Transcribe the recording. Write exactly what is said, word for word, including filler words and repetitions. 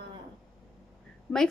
May